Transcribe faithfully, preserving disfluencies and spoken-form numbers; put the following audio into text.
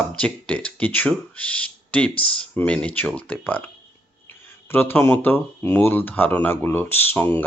সাবজেক্টের কিছু টিপস মেনে চলতে পারো। প্রথমত, মূল ধারণাগুলোর সংজ্ঞা।